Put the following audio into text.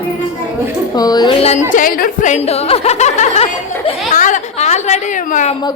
ಓ, ಇವಳು ನನ್ನ childhood friend. Already.